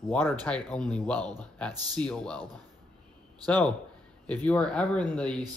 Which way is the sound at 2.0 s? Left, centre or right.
Centre.